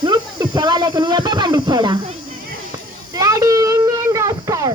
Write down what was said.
నువ్వు పండించావా లేక నీ అబ్బా పండించాడా? Bloody Indian rascal.